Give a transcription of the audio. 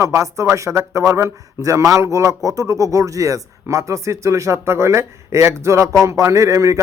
বাস্তব আইসা দেখতে পারবেন যে মালগুলা কতটুকু গর্জিয়াস। মাত্র 46,000 টাকা হইলে এই এক জোড়া কোম্পানির আমেরিকান।